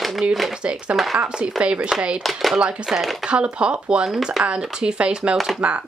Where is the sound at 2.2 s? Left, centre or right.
Centre.